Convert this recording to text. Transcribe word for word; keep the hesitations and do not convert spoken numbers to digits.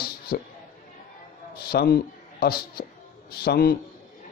सम अस्त सम।